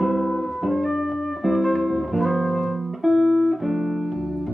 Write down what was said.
(no speech)